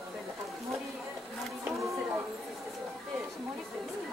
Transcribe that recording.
森の世代に移してしまって。森。